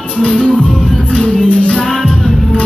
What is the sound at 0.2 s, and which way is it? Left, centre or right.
Music, left.